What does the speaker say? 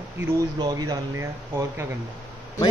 कि रोज़ व्लॉग ही डालने हैं और क्या करना है।